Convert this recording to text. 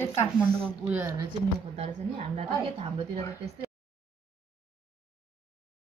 काठमाडौँको उयोहरूले चाहिँ निहुँ खोज्दो रहेछ नि, हामीलाई त के थाहा, हाम्रोतिर त त्यस्तै।